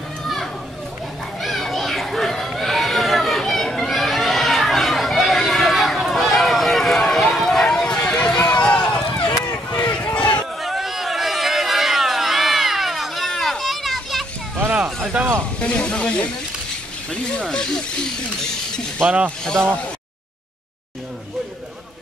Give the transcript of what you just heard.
Bueno, ahí estamos. Bueno, ahí estamos.